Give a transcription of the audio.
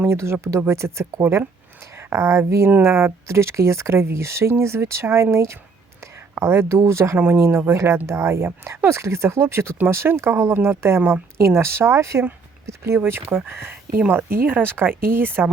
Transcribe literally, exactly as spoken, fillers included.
Мені дуже подобається цей колір. Він трішки яскравіший, ніж звичайний, але дуже гармонійно виглядає. Ну, оскільки це хлопчик, тут машинка головна тема, і на шафі під плівочкою, і іграшка, і сама.